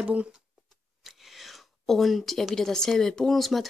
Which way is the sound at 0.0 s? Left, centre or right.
Right.